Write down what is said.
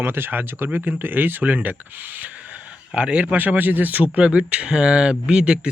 কমাতে সাহায্য করবে কিন্তু এই সুলিন্ডাক। আর এর পাশাপাশি যে সুপ্রাভিট বি দেখতে।